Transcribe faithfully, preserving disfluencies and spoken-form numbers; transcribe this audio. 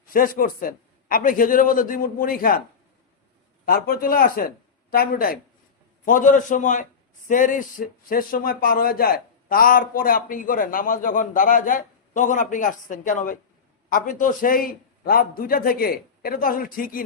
শেষ করছেন। আপনি খেজুরের মধ্যে দুই মুঠ মুড়ি খান, তারপর চলে আসেন time to time. ফজরের সময় সেহরির শেষ সময় পার হয়ে যায়, তারপরে আপনি কি করেন, নামাজ যখন দাঁড়ায় যায় তখন আপনি আসছেন কেন ভাই? আপনি তো সেই রাত দুইটা থেকে, এটা তো আসলে ঠিকই।